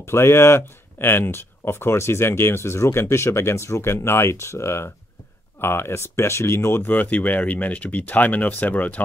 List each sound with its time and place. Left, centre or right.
0.0 s speech: left
6.8 s speech: left